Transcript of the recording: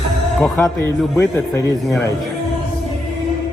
Кохати і любити — це різні речі.